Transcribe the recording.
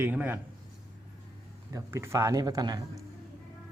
ขึ้นไปกัน เดี๋ยวปิดฝานี่ไปก่อนนะครับ